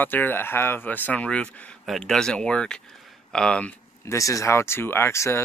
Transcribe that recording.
Out there that have a sunroof that doesn't work, this is how to access.